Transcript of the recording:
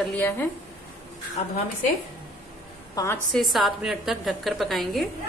कर लिया है। अब हम इसे 5 से 7 मिनट तक ढककर पकाएंगे।